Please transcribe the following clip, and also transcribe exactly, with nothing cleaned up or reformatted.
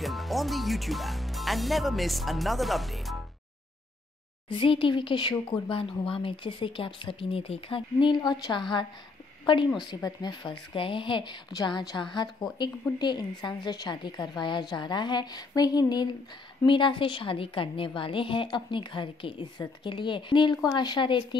On the YouTube app and never miss another update. Zee T V के show कुर्बान हुआ में जैसे कि आप सभी ने देखा, नील और चाहत बड़ी मुसीबत में फंस गए हैं। जहां चाहत को एक बुढ़े इंसान से शादी करवाया जा रहा है, वहीं नील मीरा से शादी करने वाले हैं अपने घर की इज्जत के लिए। नील को आशा रहती।